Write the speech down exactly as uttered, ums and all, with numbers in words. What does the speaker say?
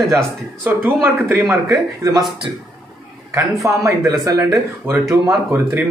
ஜாஸ்தி. So two mark three mark இது must. கன்ஃபார்மாக இந்த லெசன்லேருந்து ஒரு டூ மார்க் ஒரு த்ரீ.